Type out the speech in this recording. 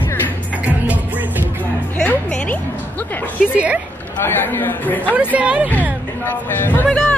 Who? Manny? Look at He's here? Oh, yeah, I want to say hi to him. Oh my god.